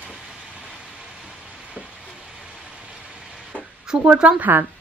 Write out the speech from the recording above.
出锅装盘。